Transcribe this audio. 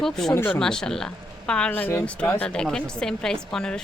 খুব সুন্দর মাশাআল্লাহ। পার্ল এবং স্টোনটা দেখেন, সেম প্রাইস 1500।